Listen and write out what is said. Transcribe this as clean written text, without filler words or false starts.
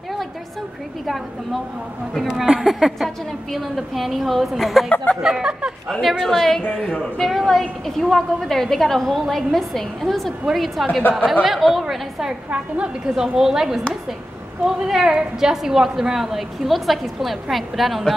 They were like, there's some creepy guy with a mohawk walking around, touching and feeling the pantyhose and the legs up there. They were like, if you walk over there, they got a whole leg missing. And I was like, what are you talking about? I went over and I started cracking up because a whole leg was missing. Go over there, Jesse walks around like, he looks like he's pulling a prank, but I don't know.